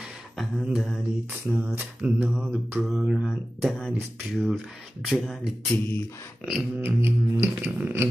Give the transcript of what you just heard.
And that it's not another program, that is pure reality.